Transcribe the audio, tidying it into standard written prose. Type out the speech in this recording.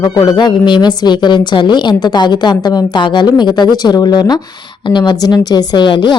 ఇవ్వకూడదు, అవి మేమే స్వీకరించాలి. ఎంత తాగితే అంత మేము తాగాలి, మిగతాది చెరువులోన నిమజ్జనం చేసేయాలి.